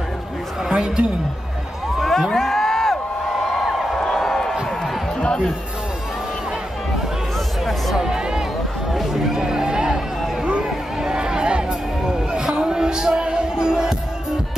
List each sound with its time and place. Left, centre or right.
0.7 s speech: centre
2.0 s music: centre
3.5 s crowd: centre
4.0 s a sound: centre
7.6 s music: centre
8.9 s a sound: centre
12.3 s music: centre